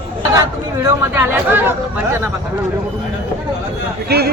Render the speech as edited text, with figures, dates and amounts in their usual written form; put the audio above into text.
बघा, तुम्ही व्हिडिओ मध्ये आले पंचना बघा.